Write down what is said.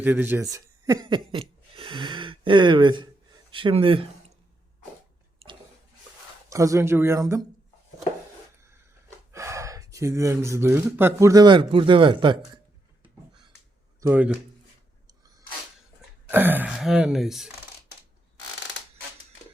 Edeceğiz. Evet. Şimdi az önce uyandım. Kedilerimizi doyurduk. Bak burada var, burada var. Bak. Doydu. Her neyse.